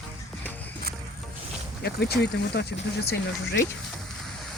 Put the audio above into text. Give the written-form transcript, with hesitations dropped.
Як ви чуєте, моторчик дуже сильно жужить.